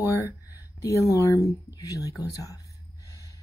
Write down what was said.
The alarm usually goes off.